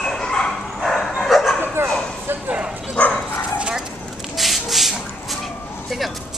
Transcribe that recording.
Good girl. Good girl. Good girl. Mark. Take go.